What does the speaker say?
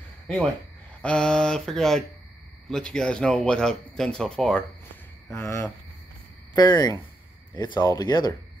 Anyway, I figured I'd let you guys know what I've done so far. Fairing, it's all together.